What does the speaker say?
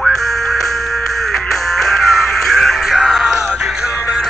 Good God, you're coming.